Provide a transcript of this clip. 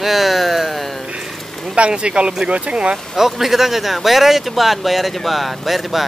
Entang sih kalau beli goceng mah. Oh, beli goceng. Bayar aja ceban, bayar aja ceban, bayar ceban.